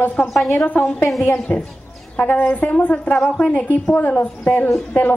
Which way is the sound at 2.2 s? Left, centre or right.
Left.